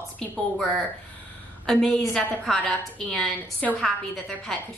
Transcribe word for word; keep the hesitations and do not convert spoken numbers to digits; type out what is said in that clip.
People were amazed at the product and so happy that their pet could